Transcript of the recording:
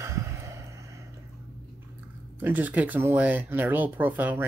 It just kicks them away, and they're low profile.